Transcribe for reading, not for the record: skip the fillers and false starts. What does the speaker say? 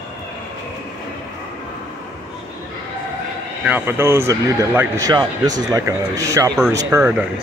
Now, for those of you that like to shop, this is like a shopper's paradise.